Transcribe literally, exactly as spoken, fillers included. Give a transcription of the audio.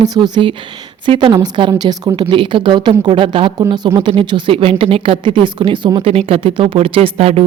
చూసి సీత నమస్కారం చేసుకుంటుంది. ఇక గౌతమ్ కూడా దాక్కున్న సుమతిని చూసి వెంటనే కత్తి తీసుకుని సుమతిని కత్తితో పొడిచేస్తాడు.